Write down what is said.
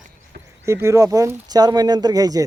हे पेरू आपण 4 महिन्यानंतर घ्यायचे आहेत.